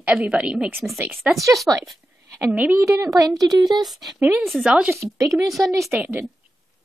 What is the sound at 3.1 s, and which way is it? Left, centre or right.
Speech, right.